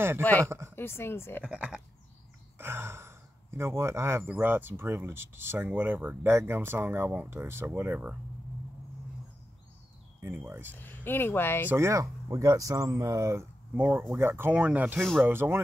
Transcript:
Wait, who sings it? You know what? I have the rights and privilege to sing whatever dadgum song I want to, so whatever. Anyways. Anyway. So yeah, we got some more. We got corn now, 2 rows. I wanted